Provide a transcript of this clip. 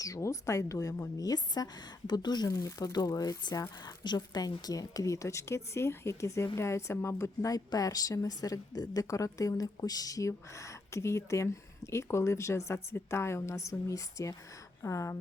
Знайду йому місце, бо дуже мені подобаються жовтенькі квіточки ці, які з'являються, мабуть, найпершими серед декоративних кущів квіти. І коли вже зацвітає у нас у місті.